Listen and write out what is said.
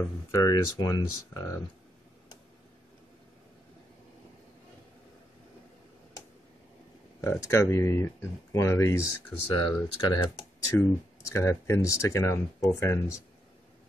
Various ones. It's got to be one of these because it's got to have two. It's got to have pins sticking out on both ends.